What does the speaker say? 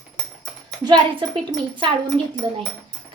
ज्वारीचं पीठ मी चाळून घेतलं नाही.